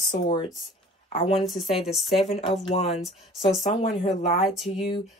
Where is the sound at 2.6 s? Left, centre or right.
Left.